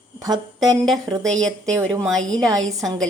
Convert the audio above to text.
ഭക്തന്റെ ഹൃദയത്തെ ഒരു മയിലായി.